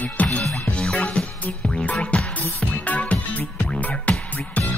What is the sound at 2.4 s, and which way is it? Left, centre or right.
Music, left.